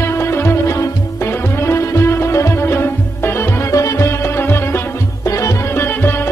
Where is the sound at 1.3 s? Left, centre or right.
Left.